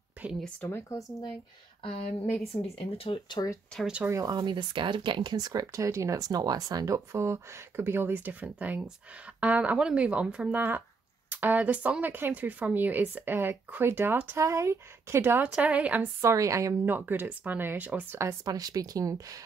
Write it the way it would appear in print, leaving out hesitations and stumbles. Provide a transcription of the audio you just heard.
Pit in your stomach or something. Maybe somebody's in the territorial army, they're scared of getting conscripted. You know, it's not what I signed up for. Could be all these different things. I want to move on from that. The song that came through from you is Quédate. Quédate. I'm sorry, I am not good at Spanish or Spanish-speaking.